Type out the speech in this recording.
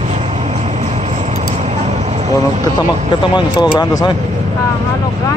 Bueno, ¿qué tamaño son los grandes, eh? Ajá, los grandes.